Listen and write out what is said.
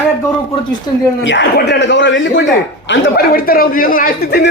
ಯಾಕೆ ಗೌರವ ಕೊಡ್ತೀವಿ ಇಷ್ಟೊಂದು ಹೇಳಿ ನಾನು? ಯಾರು ಕೊಟ್ರಿ ಅಣ್ಣ ಗೌರವ? ಎಲ್ಲಿ ಕೊಟ್ರಿ ಅಂತ ಬರಿ ಹೊಡಿತಾರ ಅವ್ರು. ಏನೋ ಆಸ್ತಿ ತಿಂದಿ.